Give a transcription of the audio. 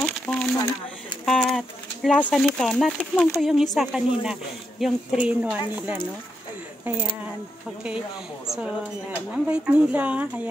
Kung anong lasa nito. Natikman ko yung isa kanina, yung 3 in 1 nila, no? Ayan, okay. So, ayan. Ang bait nila. Ayan.